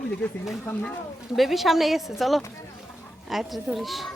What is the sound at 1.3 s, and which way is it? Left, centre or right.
Speech, centre.